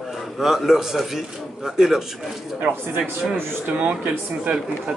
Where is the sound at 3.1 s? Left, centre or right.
Right.